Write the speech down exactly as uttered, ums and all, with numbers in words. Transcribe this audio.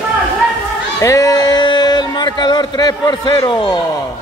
El marcador tres por cero.